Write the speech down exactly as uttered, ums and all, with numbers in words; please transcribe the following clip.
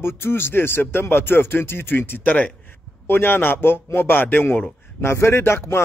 Bụ Tuesday, September twelve, twenty twenty-three, onye a na-akpọ Mohbad nwụrụ na Very Dark Man.